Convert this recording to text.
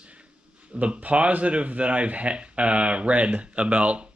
The positive that I've read about